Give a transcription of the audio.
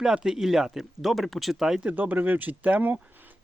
Пляти і ляти. Добре почитайте, добре вивчіть тему.